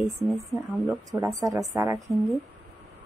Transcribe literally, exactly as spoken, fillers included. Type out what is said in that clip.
इसमें से हम लोग थोड़ा सा रसा रखेंगे।